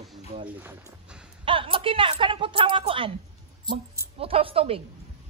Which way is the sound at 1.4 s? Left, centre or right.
Right.